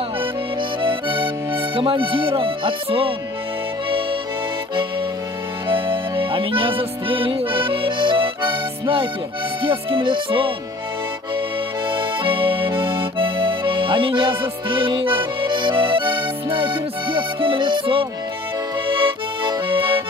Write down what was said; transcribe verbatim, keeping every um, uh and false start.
С командиром отцом. А меня застрелил снайпер с детским лицом. А меня застрелил снайпер с детским лицом.